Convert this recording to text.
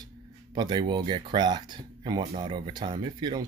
but they will get cracked and whatnot over time if you don't